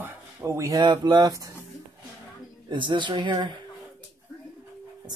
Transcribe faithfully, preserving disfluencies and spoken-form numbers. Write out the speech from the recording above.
What we have left is this right here.